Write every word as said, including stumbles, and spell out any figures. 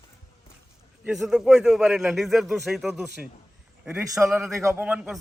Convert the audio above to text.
কিছু তো কইতেও পারি না, নিজের দোষেই তো দোষী। রিক্সাওয়ালারা দেখে অপমান করছে।